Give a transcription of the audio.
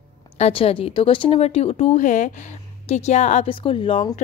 अच्छा जी, तो question number 2 है कि क्या आप इसको लॉन्ग